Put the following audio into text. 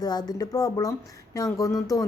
അതിന്റെ പ്രോബ്ലം ഞങ്ങൾക്കൊന്നും തോന്നി.